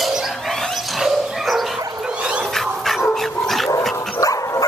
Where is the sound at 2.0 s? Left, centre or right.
Centre.